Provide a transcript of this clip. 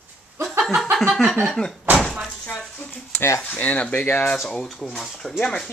Monster truck. Yeah, and a big ass old school monster truck. Yeah, my key.